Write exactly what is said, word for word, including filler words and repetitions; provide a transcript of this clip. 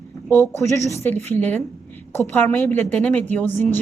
O koca cüsseli fillerin koparmayı bile denemediği o zincir.